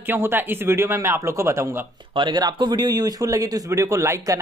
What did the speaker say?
क्यों होता है इस वीडियो में मैं आप लोग को बताऊंगा। और अगर आपको वीडियो यूजफुल लगे तो इस वीडियो को लाइक करना।